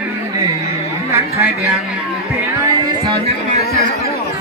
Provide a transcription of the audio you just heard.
Để ꞌhướn khai điêng ꞌpi ái sau ꞌnhắng ꞌmá chắng.